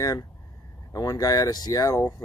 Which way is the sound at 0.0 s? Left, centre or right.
Left.